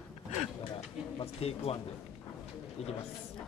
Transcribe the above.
だからまずテイクワンでいきます。